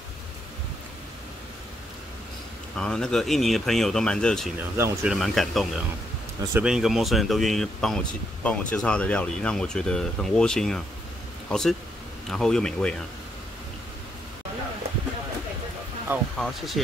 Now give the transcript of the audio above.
然后那个印尼的朋友都蛮热情的，让我觉得蛮感动的哦。那随便一个陌生人都愿意帮我介绍他的料理，让我觉得很窝心啊，好吃，然后又美味啊。哦，好，谢谢。